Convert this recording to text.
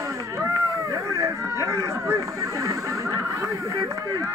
There it is. There it is. 360. 360.